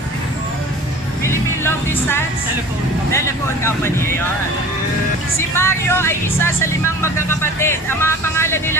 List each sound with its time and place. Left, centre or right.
1.2 s music: centre
3.1 s speech: centre
5.6 s speech: centre